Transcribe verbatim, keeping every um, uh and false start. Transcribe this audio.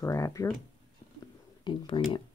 Grab your and bring it